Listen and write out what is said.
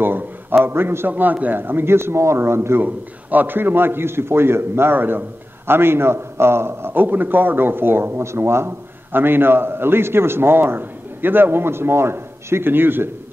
Or bring them something like that. I mean, give some honor unto them. Treat them like you used to before you married them. I mean, open the car door for her once in a while. I mean, at least give her some honor. Give that woman some honor. She can use it.